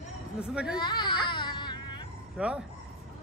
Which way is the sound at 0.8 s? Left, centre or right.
Centre.